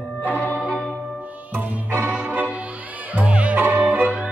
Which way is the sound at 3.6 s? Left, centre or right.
Right.